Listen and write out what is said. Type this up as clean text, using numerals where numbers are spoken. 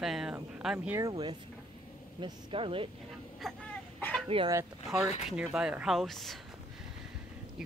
Fam, I'm here with Miss Scarlett. We are at the park nearby our house. You